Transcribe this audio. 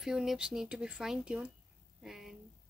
Few nibs need to be fine-tuned, and